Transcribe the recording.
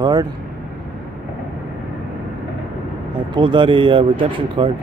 Card. I pulled out a redemption card.